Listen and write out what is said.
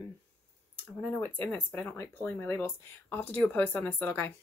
I want to know what's in this, but I don't like pulling my labels. I'll have to do a post on this little guy.